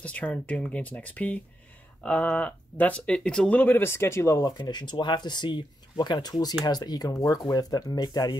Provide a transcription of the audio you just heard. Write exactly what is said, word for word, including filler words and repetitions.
This turn, Doom gains an X P. Uh, that's it, it's a little bit of a sketchy level up condition, so we'll have to see what kind of tools he has that he can work with that make that easy.